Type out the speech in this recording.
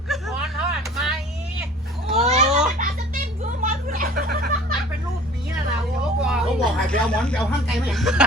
หมอนเขาอ่านไหม โอ้ จะเต้นคือมัน เป็นรูปนี้นะนะ เขาบอกให้ไปเอาหมอนไปเอาห้างไก่มาอย่าง